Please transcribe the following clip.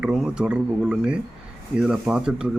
தொடர்பு கொள்ளுங்கள். இதில் பார்த்துட்ருக்க.